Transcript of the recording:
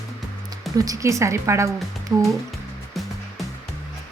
రుచికి సరిపడా ఉప్పు.